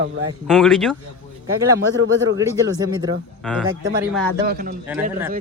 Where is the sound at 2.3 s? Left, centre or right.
Centre.